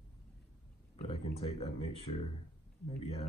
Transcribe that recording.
But I can take that mixture, maybe add